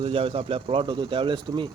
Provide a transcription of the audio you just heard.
ज्यावेळेस आपला प्लॉट होतो त्यावेळेस तुम्ही.